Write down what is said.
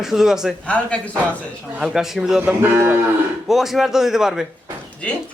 সুযোগ আছে, হালকা কিছু আছে, হালকা সীমিত দাম করে নিতে পারবে। প্রবাসী ভাই তো নিতে পারবে। জি।